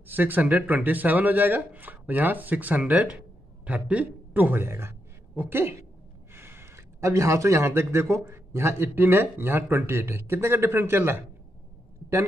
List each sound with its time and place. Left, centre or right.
0.1 s a man's voice: right